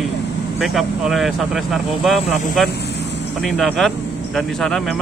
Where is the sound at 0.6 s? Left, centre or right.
Centre.